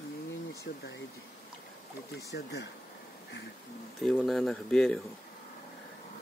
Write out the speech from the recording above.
Не сюда иди. Иди сюда. Ты его, наверное, к берегу.